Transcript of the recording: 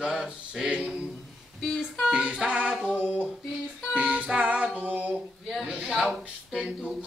Sing. Bist da, do, bist da, do, wie schaust denn du?